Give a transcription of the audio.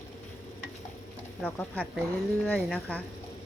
เราก็ผัดไปเรื่อยๆนะคะ